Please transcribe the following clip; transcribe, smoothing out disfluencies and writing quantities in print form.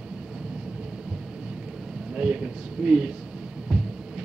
And then you can squeeze.